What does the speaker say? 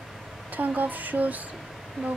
Tongue of shoes. No.